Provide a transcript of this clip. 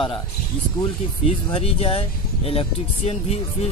School की fees भरी जाए, इलेक्ट्रिशियन भी फीस।